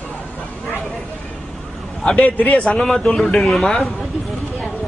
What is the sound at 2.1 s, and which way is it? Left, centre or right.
Speech, left.